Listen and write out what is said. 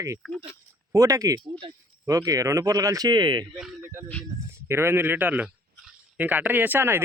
పూటకి. ఓకే, రెండు పూటలు కలిసి 28 లీటర్లు. ఇంకా అట్టర్ చేస్తానా ఇది?